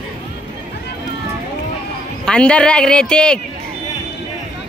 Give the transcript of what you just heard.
अंदर रख ऋतिक।